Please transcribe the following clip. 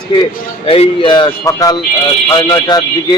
আজকে এই সকাল 9:30টার দিকে।